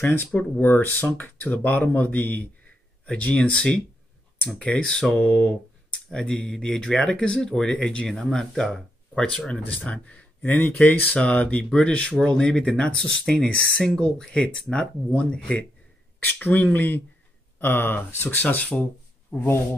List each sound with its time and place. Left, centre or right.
0.0 s speech: left
19.3 s speech: centre